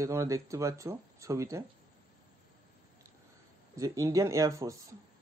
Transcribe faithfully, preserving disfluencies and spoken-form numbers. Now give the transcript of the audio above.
তোমরা দেখতে পাচ্ছ ছবিতে যে Indian air force.